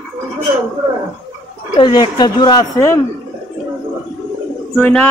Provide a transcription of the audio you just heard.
এই যে একটা জোড়া আছে চুইনা।